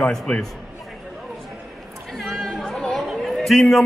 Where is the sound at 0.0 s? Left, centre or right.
Centre.